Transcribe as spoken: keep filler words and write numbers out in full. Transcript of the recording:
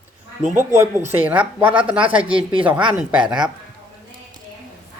หลวงพ่อกลวยปลุกเสกนะครับ วัดรัตนชัยจีนปี สองห้าหนึ่งแปด นะครับ